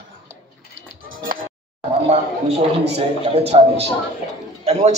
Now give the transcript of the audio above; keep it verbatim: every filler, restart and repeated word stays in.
Ama ɔno nso ahunu sɛ yɛbɛtaa n'akyi. Ɛno.